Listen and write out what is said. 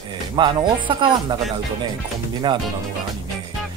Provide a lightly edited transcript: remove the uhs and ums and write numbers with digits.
まあ、大阪湾の中になるとね、コンビナートなどがありね、